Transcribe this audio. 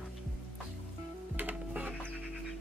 (no speech)